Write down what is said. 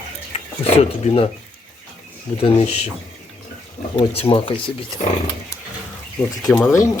Ось тобі на, буде нижче. Ось цмакай собі. Ось таке маленьке.